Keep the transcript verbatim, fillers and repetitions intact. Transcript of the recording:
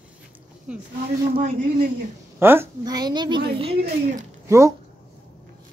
सारे ने भाई ने भी ली है। हाँ? भाई ने भी ली। भाई ने भी ली है। क्यों?